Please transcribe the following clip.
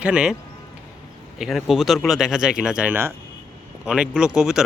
এখানে কবুতরগুলো দেখা যায় কিনা জানি না, অনেকগুলো কবুতর।